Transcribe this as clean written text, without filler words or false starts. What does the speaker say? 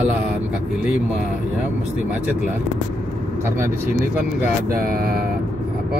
Jalan kaki lima ya mesti macet lah. Karena di sini kan nggak ada apa.